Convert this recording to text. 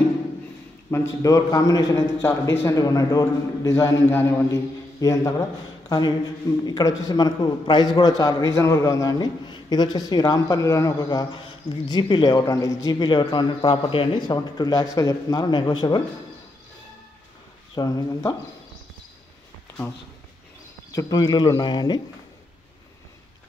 మంచి door combination అయితే చాలా డీసెంట్గా ఉన్నాయి. డోర్ డిజైనింగ్ కానివ్వండి ఇదంతా కూడా. కానీ ఇక్కడ వచ్చేసి మనకు ప్రైస్ కూడా చాలా రీజనబుల్గా ఉందండి. ఇది వచ్చేసి రాంపల్లిలోని ఒక జీపీ లేఅవుట్ అండి. ఇది జీపీ లేఅవుట్లో ప్రాపర్టీ అండి. 72 ల్యాక్స్గా చెప్తున్నారు, నెగోషియబుల్. చూడండి, ఇదంతా చుట్టూ ఇల్లులు ఉన్నాయండి.